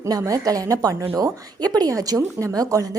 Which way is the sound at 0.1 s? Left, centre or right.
Right.